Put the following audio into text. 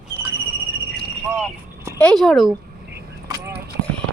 এই স্বরূপ।